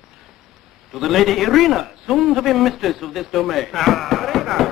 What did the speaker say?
To the Lady Irina, soon to be mistress of this domain.